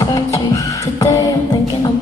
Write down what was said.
Today I'm thinking.